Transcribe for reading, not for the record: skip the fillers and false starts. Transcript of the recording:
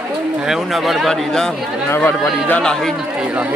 Es una barbaridad la gente.